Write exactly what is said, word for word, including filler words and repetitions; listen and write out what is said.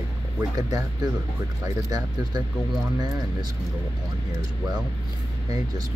Quick adapters or quick light adapters that go on there, and this can go on here as well. Okay, just